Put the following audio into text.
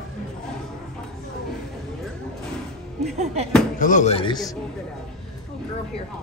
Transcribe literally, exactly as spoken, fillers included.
Hello, ladies. Oh, girl here.